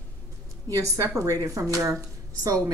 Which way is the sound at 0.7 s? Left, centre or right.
Right.